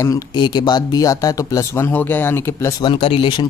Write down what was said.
ए के बाद बी आता है तो +1 हो गया, यानी कि +1 का रिलेशन।